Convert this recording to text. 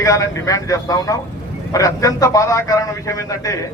చేయాలని డిమాండ్ చేస్తా ఉన్నాం. మరి అత్యంత బాధాకరమైన విషయం ఏంటంటే,